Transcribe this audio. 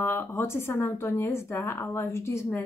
Hoci sa nám to nezdá, ale vždy sme